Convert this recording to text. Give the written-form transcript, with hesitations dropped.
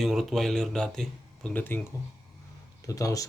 Yung Rottweiler dati pagdating ko. 2000.